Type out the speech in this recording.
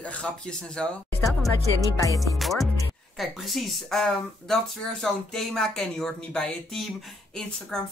Grapjes en zo. Is dat omdat je niet bij het team hoort? Kijk, precies. Dat is weer zo'n thema. Kenny hoort niet bij het team. Instagram.